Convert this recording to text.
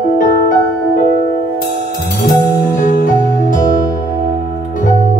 (no speech)